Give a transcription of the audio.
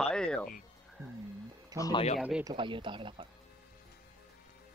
早えよ。うん。基本的にやべえとか言うとあれだから。